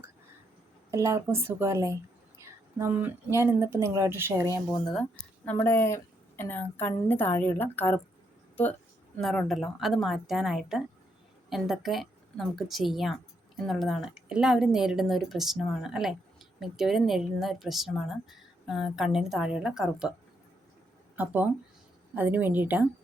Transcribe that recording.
എല്ലാവർക്കും സുഖമല്ലേ? ഞാൻ ഇന്നിപ്പോൾ നിങ്ങളുമായിട്ട് ഷെയർ ചെയ്യാൻ പോകുന്നത് നമ്മുടെ കണ്ണിന് താഴെയുള്ള കറുപ്പ് നിറമുണ്ടല്ലോ, അത് മാറ്റാനായിട്ട് എന്തൊക്കെ നമുക്ക് ചെയ്യാം എന്നുള്ളതാണ്. എല്ലാവരും നേരിടുന്ന ഒരു പ്രശ്നമാണ് അല്ലേ? മിക്കവരും നേരിടുന്ന ഒരു പ്രശ്നമാണ് കണ്ണിന് താഴെയുള്ള കറുപ്പ്. അപ്പോൾ അതിന് വേണ്ടിയിട്ട്.